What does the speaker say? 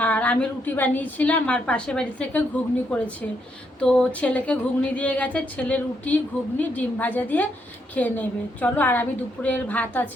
আর আমি রুটি বানিয়েছিলাম, আর পাশের বাড়ি থেকে ঘুগনি করেছে, তো ছেলেকে ঘুগনি দিয়ে গেছে, ছেলে রুটি ঘুগনি ডিম ভাজা দিয়ে খেয়ে নেবে। চলো, আর আমি দুপুরের ভাত আছে।